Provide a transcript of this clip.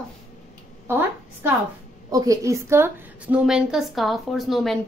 और scarf. Okay, इसका snowman का स्कार्फ और स्नोमैन।